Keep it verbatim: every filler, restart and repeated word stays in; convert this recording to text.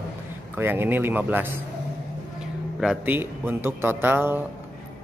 Kalau yang ini lima belas. Berarti untuk total.